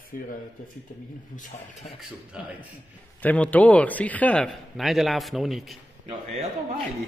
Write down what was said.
Für den Vitaminhaushalt. Gesundheit. Der Motor, sicher? Nein, der läuft noch nicht. Ja, er da meine ich.